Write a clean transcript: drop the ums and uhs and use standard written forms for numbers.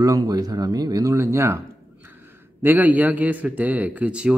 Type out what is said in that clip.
놀란 거야, 이 사람이. 왜 놀랬냐? 내가 이야기했을 때 그 지오.